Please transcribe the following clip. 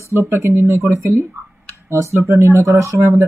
স্লোপটাকে নির্ণয় করে ফেলি। স্লোপটা নির্ণয় করার সময় আমাদের